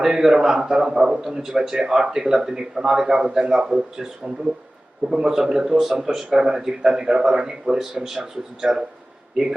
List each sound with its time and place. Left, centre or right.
0.0 s speech: centre
5.0 s speech: centre